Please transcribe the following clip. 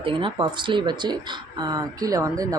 பார்த்தீங்கன்னா puff sleeve வச்சு கீழே வந்து இந்த.